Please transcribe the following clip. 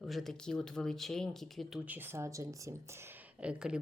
Вже такі от величенькі квітучі саджанці.